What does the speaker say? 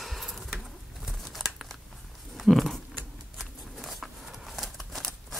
Hmm.